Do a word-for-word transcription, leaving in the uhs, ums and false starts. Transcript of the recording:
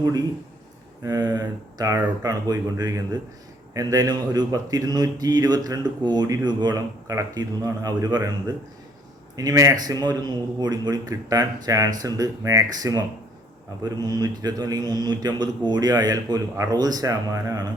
കൂടി താഴോട്ടാണ് പോയിക്കൊണ്ടിരിക്കുന്നത്. എന്തായാലും ഒരു പത്തിരുന്നൂറ്റി ഇരുപത്തിരണ്ട് കോടി രൂപയോളം കളക്ട് ചെയ്തു എന്നാണ് അവർ പറയുന്നത്. ഇനി മാക്സിമം ഒരു നൂറ് കോടിയും കൂടി കിട്ടാൻ ചാൻസ് ഉണ്ട് മാക്സിമം. അപ്പോൾ ഒരു മുന്നൂറ്റി ഇരുപത്തി അല്ലെങ്കിൽ മുന്നൂറ്റമ്പത് കോടി ആയാൽ പോലും അറുപത് ശതമാനമാണ്.